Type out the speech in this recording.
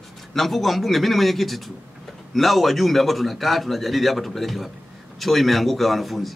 Na mfuko wa mbunge mimi ni mwenyekiti tu. Nao wajumbe ambao tunakaa tunajadili hapa tupeleke wapi. Choo imeanguka wanafunzi.